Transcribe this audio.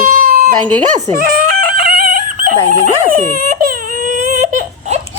ভেঙে গেছে, ভেঙে গেছে।